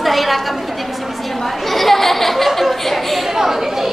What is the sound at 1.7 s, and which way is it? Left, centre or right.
Chatter, centre.